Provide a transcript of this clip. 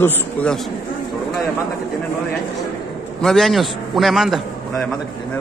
Los juzgados. Sobre una demanda que tiene 9 años. 9 años, una demanda. Una demanda que tiene.